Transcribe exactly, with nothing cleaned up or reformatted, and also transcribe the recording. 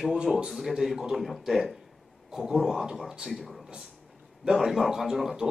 表情を続けていることによって、心は後からついてくるんです。だから今の感情なんかどう